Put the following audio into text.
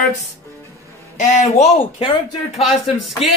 And whoa, character costume skin.